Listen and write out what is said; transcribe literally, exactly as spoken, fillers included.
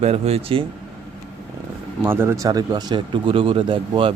বের হয়েছি, মাজারের চারিপাশে একটু ঘুরে ঘুরে দেখবো।